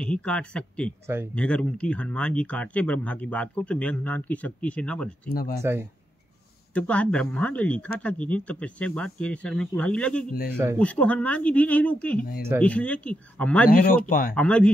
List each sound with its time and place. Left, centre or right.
0.0 s speech: centre
5.3 s speech: left
5.6 s speech: centre
6.7 s speech: centre
13.7 s speech: left
14.3 s speech: centre